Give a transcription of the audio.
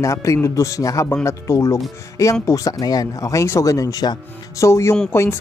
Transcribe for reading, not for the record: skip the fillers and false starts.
Na produce niya habang natutulog ay ang pusa na yan. Okay, so ganun siya. So yung coins.